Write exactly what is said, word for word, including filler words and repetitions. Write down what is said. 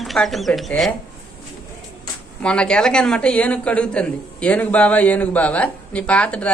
పక్కన పెడితే మొన్న ఎలకనమాట ఏనుగు అడుగుతుంది, ఏనుగు బావా ఏనుగు బావా నీ పాత.